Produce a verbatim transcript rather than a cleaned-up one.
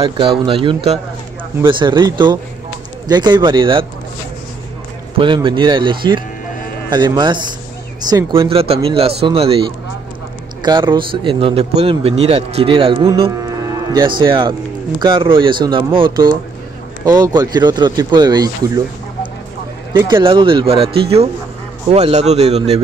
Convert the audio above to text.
Vaca, una yunta, un becerrito, ya que hay variedad, pueden venir a elegir. Además, se encuentra también la zona de carros en donde pueden venir a adquirir alguno, ya sea un carro, ya sea una moto o cualquier otro tipo de vehículo. Ya que al lado del baratillo o al lado de donde